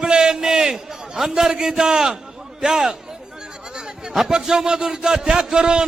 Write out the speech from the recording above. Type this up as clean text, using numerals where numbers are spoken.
यांनी आमदारकीचा त्या अपक्ष उमेदवारीचा त्याग करून.